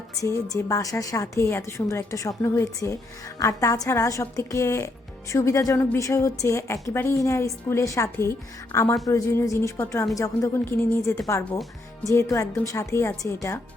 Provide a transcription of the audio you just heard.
যে বাসার সাথে এত সুন্দর একটা স্বপ্ন হয়েছে। আর তাছাড়া সবথেকে সুবিধাজনক বিষয় হচ্ছে একেবারেই ইনায়ার স্কুলের সাথেই আমার প্রয়োজনীয় জিনিসপত্র আমি যখন তখন কিনে নিয়ে যেতে পারবো, যেহেতু একদম সাথেই আছে এটা।